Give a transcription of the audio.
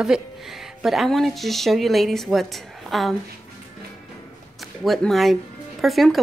Of it. But I wanted to just show you ladies what my perfume